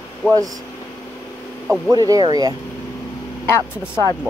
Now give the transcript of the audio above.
Was a wooded area out to the sidewalk.